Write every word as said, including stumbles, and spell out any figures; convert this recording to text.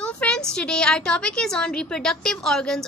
So friends, today our topic is on reproductive organs.